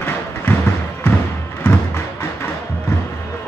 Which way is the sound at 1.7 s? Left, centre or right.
Left.